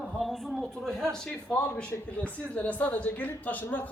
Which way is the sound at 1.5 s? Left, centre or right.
Centre.